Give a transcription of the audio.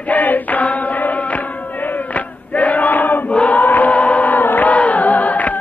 Get on board.